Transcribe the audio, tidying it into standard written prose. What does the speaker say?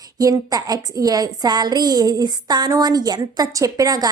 ఇంత శాలరీ ఇస్తాను అని ఎంత చెప్పినా.